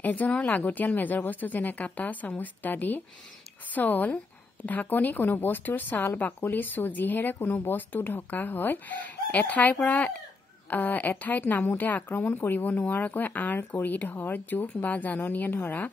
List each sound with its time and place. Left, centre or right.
0.0 s speech: left